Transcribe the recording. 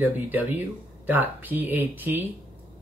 www.pat.